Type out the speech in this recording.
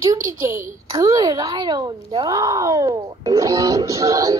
Do today? Good, I don't know.